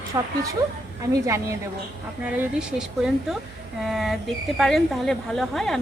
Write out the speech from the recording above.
সব কিছু আমি জানিয়ে দেব। আপনারা যদি শেষ পর্যন্ত দেখতে পারেন তাহলে ভালো হয়।